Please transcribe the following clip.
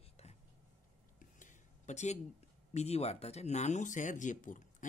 થાય. પછી એક બીજી વાર્તા છે, નાનું શહેર જેપુર.